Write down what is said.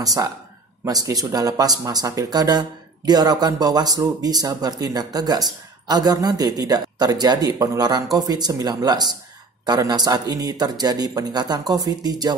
Masa. Meski sudah lepas masa pilkada, diharapkan Bawaslu bisa bertindak tegas agar nanti tidak terjadi penularan COVID-19. Karena saat ini terjadi peningkatan COVID di Jawa.